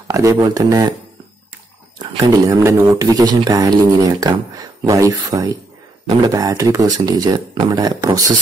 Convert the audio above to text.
അതേപോലെ തന്നെ കണ്ടില്ലേ, നമ്മുടെ നോട്ടിഫിക്കേഷൻ പാനൽ ഇങ്ങനെയാക്കാം, വൈഫൈ, നമ്മുടെ ബാറ്ററി പെർസെൻറ്റേജ്, നമ്മുടെ.